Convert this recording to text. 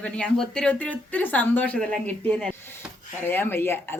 പിന്നെ ഞങ്ങൾക്ക് ഒത്തിരി ഒത്തിരി ഒത്തിരി സന്തോഷം ഇതെല്ലാം കിട്ടിയെന്ന് പറയാൻ വയ്യ.